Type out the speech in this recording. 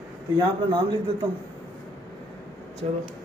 तो यहाँ अपना नाम लिख देता हूँ। चलो।